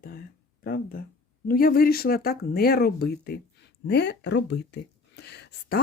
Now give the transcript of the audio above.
Правда? Ну, я вирішила так не робити. Не робити.